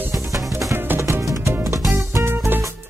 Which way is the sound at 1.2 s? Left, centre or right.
Right.